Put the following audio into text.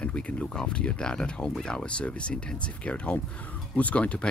And we can look after your dad at home with our service, Intensive Care at Home. Who's going to pay?